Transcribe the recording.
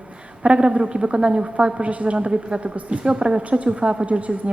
Paragraf drugi. Wykonanie uchwały powierza się Zarządowi Powiatu Gostyńskiego. Paragraf trzeci. Uchwała wchodzi w życie z dniem.